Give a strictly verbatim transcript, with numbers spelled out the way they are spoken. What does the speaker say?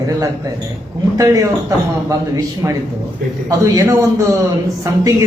Viral ಆಗ್ತಾ ಇದೆ. ಕುಮಟಳ್ಳಿ ಅವರು ತಮ್ಮ ಬಂದು ವಿಶ್ ಮಾಡಿದ್ದು, ಅದು ಏನೋ ಒಂದು ಸಮಥಿಂಗ್.